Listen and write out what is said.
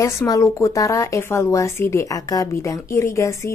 Maluku Utara evaluasi DAK bidang irigasi.